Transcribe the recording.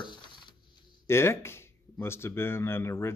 Ick must have been an original.